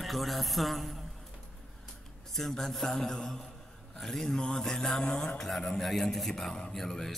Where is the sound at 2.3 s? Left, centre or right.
Centre.